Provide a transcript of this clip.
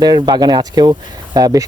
বাগানে আজকেও বেশ।